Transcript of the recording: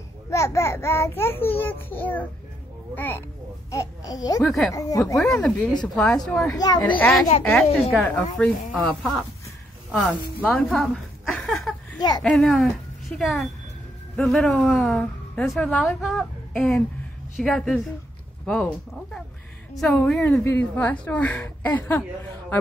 But I guess you here. Okay, we're in the beauty supply store, yeah, and Ashley's got a free lollipop. Yeah. And she got the little, that's her lollipop, and she got this bowl. Okay. So we're in the beauty supply store, and I